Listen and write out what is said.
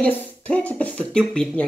เธอจะเป็น stupid หยัง